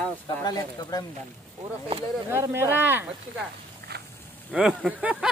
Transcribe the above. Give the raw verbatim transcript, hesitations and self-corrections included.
कपड़ा ले, कपड़ा में डाल। इधर मेरा।